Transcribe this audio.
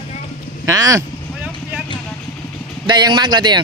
ฮะ ได้ยังมักแล้วติ